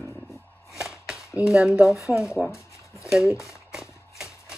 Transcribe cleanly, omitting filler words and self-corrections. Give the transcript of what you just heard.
Une âme d'enfant, quoi. Vous savez.